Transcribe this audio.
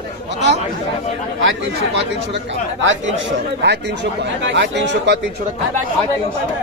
কত? আয় 300 কয় 300 টাকা, আয় 300, আয় 300 কয়, আয় 300 কয় 300 টাকা, আয় 300।